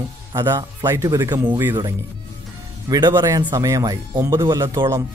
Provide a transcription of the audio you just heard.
അതാ ഫ്ലൈറ്റ് പതുക്കെ മൂവ് ചെയ്തു തുടങ്ങി. വിട പറയാൻ സമയമായി. 9 കൊല്ലത്തോളം.